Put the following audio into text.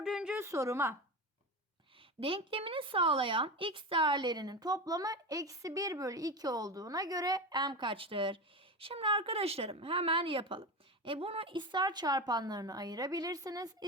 Dördüncü soruma. Denklemini sağlayan x değerlerinin toplamı eksi 1 bölü 2 olduğuna göre m kaçtır? Şimdi arkadaşlarım hemen yapalım. Bunu ister çarpanlarını ayırabilirsiniz.